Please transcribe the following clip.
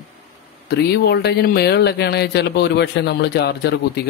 3 വോൾട്ടേജിന് മേളിലൊക്കെ ആണെങ്കിൽ ചിലപ്പോൾ ഒരുപക്ഷെ നമ്മൾ ചാർജർ കുത്തി.